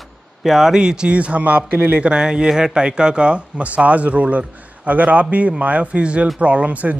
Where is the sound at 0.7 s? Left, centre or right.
Centre; by 2.1 s right.